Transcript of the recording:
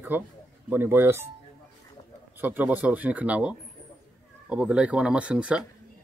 Boni boyos 17 bosor sini khnao. Obo belai khe uanama singsa.